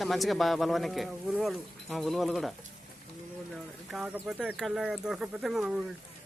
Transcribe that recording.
మంచిగా బలవానికి. ఉలువలు. ఉలువలు కూడా. ఉలువలు కాకపోతే ఎక్కడ దొరకకపోతే మనం.